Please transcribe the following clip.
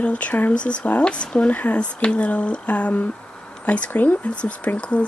Little charms as well. So one has a little ice cream and some sprinkles.